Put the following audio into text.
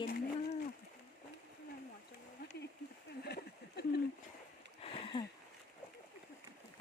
ย็นมาก